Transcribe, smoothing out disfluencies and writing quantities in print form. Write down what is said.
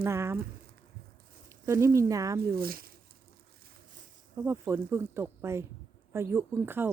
น้ำ ตอนนี้มีน้ำอยู่เลย เพราะว่าฝนเพิ่งตกไป พายุเพิ่งเข้า